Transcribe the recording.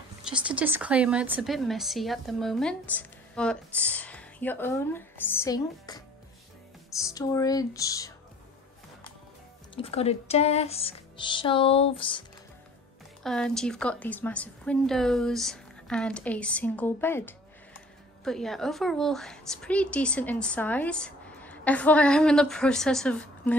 Just a disclaimer, it's a bit messy at the moment, but your own sink, storage, you've got a desk, shelves, and you've got these massive windows and a single bed. But yeah, overall, it's pretty decent in size. FYI, I'm in the process of